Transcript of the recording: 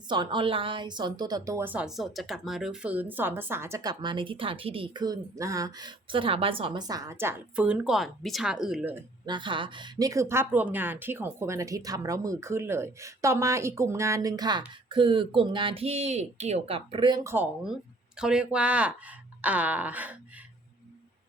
สอนออนไลน์ สอนตัวต่อตัว สอนสดจะกลับมารื้อฟื้น สอนภาษาจะกลับมาในทิศทางที่ดีขึ้นนะคะ สถาบันสอนภาษาจะฟื้นก่อนวิชาอื่นเลยนะคะ นี่คือภาพรวมงานที่ของคนวันอาทิตย์ทำแล้วมือขึ้นเลย ต่อมาอีกกลุ่มงานหนึ่งค่ะ คือกลุ่มงานที่เกี่ยวกับเรื่องของเขาเรียกว่า